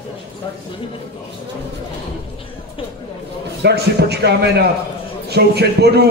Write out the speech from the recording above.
Tak si počkáme na součet bodů.